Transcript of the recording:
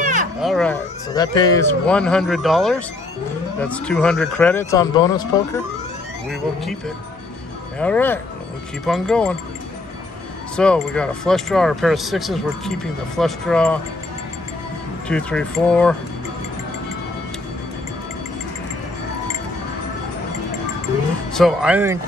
All right, so that pays $100. That's 200 credits on bonus poker. We will keep it. All right, we'll keep on going. So we got a flush draw or a pair of sixes. We're keeping the flush draw. 2, 3, 4. So I think